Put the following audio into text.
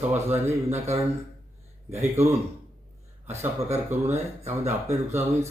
सभासदांनी विनाकारण घाई करून असा प्रकार करू नये, त्यामध्ये आपले नुकसान होईल.